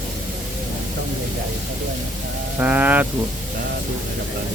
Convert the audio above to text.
ช่องใหญ่ๆเขาด้วยนะครับ สาธุ สาธุนะครับ